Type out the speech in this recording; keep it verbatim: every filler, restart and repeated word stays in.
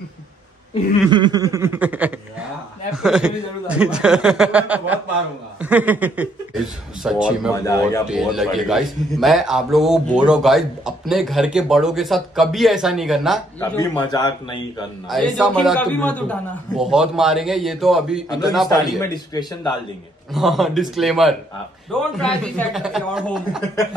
बहुत मारूंगा। सच्ची में बहुत तेज लगी गाइस। मैं आप लोगों को बोल रहा हूँ गाइस, अपने घर के बड़ों के साथ कभी ऐसा नहीं करना, कभी मजाक नहीं करना, ऐसा मजाक तो मत उठाना, बहुत मारेंगे। ये तो अभी इतना स्टार्टिंग में डिस्क्रिप्शन डाल देंगे। Disclaimer, don't try this at your home.